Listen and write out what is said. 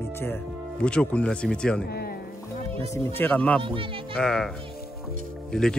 Cimetière. Boti okunda na cimetière ni? Na cimetière ya Mabwe. Ah. Eleki.